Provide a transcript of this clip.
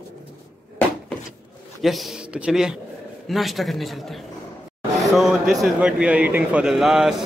Yes, तो चलिए नाश्ता करने चलते हैं। So this is what we are eating for the last.